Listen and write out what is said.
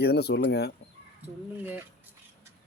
எதுன்னு சொல்லுங்கள். சொல்லுங்க.